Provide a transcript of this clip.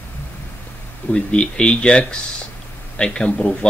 With the Ajax, I can provide.